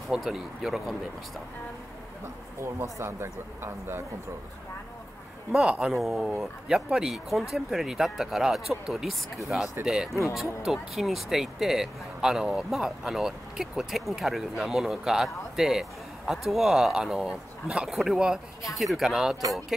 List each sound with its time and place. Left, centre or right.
0.1 s speech: centre
2.6 s speech: right
5.5 s speech: centre
5.9 s speech: centre
10.3 s speech: centre